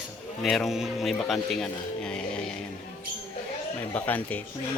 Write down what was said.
Merong may bakanteng ano. Ayan, ayan, ayan, ayan. May bakante. Kung